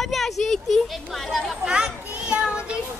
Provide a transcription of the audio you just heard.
Minha gente, aqui é onde